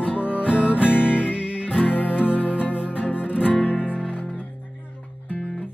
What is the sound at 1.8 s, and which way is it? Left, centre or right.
Music, left.